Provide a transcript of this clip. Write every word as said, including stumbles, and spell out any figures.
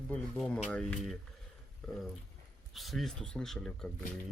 Были дома и э, свист услышали, как бы.